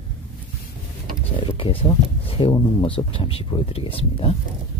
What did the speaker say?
자, 이렇게 해서 세우는 모습 잠시 보여드리겠습니다.